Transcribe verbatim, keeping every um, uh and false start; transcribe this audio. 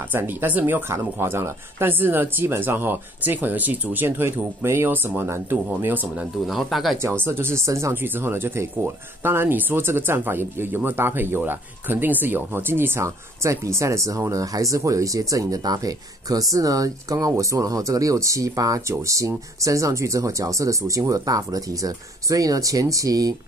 战力，但是没有卡那么夸张了。但是呢，基本上哈，这款游戏主线推图没有什么难度哈，没有什么难度。然后大概角色就是升上去之后呢，就可以过了。当然你说这个战法有有有没有搭配？有啦，肯定是有哈。竞技场在比赛的时候呢，还是会有一些阵营的搭配。可是呢，刚刚我说了哈，这个六七八九星升上去之后，角色的属性会有大幅的提升。所以呢，前期。